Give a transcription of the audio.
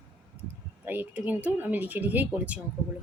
তাই একটু কিন্তু আমি লিখে লিখেই করেছি অঙ্কগুলো।